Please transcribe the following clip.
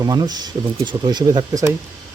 মানুষ এবং কি ছোট হিসেবে থাকতে চাই।